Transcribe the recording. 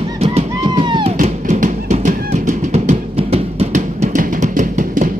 (no speech)